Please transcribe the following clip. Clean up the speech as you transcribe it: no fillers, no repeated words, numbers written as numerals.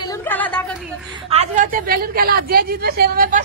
Balloon খেলা দেখো নি, আজকে হচ্ছে বেলুন খেলা, যে জিতবে সে পাবে।